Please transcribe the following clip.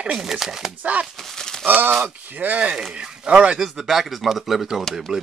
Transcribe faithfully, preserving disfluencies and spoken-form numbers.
Second sack. Okay. All right, this is the back of this mother flipper. Come with the